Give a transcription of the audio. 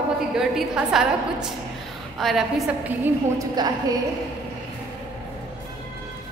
बहुत ही डर्टी था सारा कुछ और अभी सब क्लीन हो चुका है।